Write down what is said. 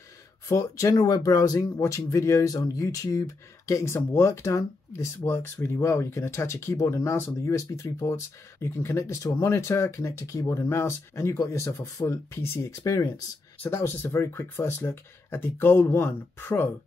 For general web browsing, watching videos on YouTube, getting some work done, this works really well. You can attach a keyboard and mouse on the USB 3 ports. You can connect this to a monitor, connect a keyboard and mouse, and you've got yourself a full PC experience. So that was just a very quick first look at the Golone Pro.